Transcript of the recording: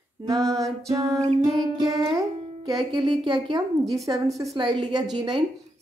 ना जाने क्या, क्या के लिए क्या किया, G7 से स्लाइड लिया, G9।